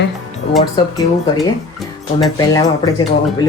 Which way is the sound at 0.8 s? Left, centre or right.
Centre.